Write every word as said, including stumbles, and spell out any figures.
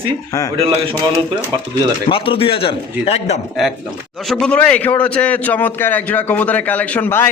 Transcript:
হ্যাঁ। ওইটার লাগে সমান করে মাত্র দুই হাজার টাকা। মাত্র দুই হাজার। জি। একদম। একদম। দর্শক বন্ধুরা, এখানে হচ্ছে চমৎকার এক জোড়া কবুতরের কালেকশন ভাই।